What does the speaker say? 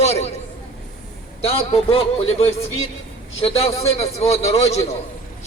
Говорить: так бо Бог полюбив світ, що дав сина свого однородженого,